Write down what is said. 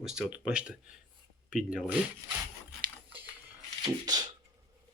Ось це тут, бачите, підняли. Тут.